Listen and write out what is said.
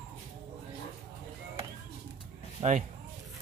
Đây.